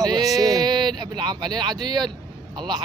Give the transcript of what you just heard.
أهلين ابن العم، أهلين عديل. الله.